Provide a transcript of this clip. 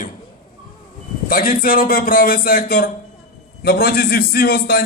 Так як це робив правий сектор на протязі всіх останніх.